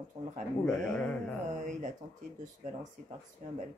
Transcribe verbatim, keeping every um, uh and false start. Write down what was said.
On le ramenait. Ouh là là là là. Euh, il a tenté de se balancer par-dessus un balcon.